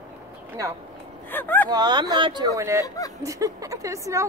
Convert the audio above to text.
No. Well, I'm not doing it. There's no